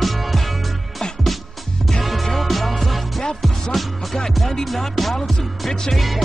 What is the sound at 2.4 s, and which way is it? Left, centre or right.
Music, centre.